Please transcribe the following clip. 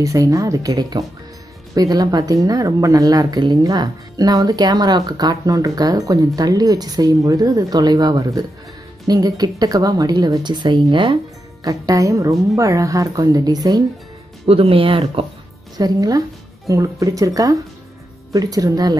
டிசைனாக அது கிடைக்கும். இப்போ இதெல்லாம் பார்த்திங்கன்னா ரொம்ப நல்லா இருக்குது இல்லைங்களா? நான் வந்து கேமராவுக்கு காட்டணுன்றதுக்காக கொஞ்சம் தள்ளி வச்சு செய்யும்பொழுது அது தொலைவாக வருது. நீங்கள் கிட்டக்கவாக மடியில் வச்சு செய்யுங்க, கட்டாயம் ரொம்ப அழகாக இருக்கும். இந்த டிசைன் புதுமையாக இருக்கும். சரிங்களா? உங்களுக்கு பிடிச்சிருக்கா? பிடிச்சிருந்தா.